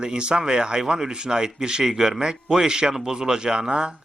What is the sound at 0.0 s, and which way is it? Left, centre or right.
Speech, right.